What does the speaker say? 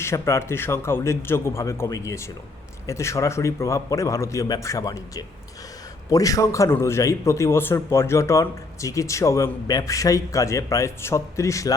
প্রার্থীর সংখ্যা উল্লেখযোগ্যভাবে কমে গিয়েছিল। এতে সরাসরি প্রভাব পড়ে ভারতীয় ব্যবসা বাণিজ্যে। পরিসংখ্যান অনুযায়ী প্রতি বছর পর্যটন, চিকিৎসা এবং ব্যবসায়িক কাজে প্রায় 36 লাখ।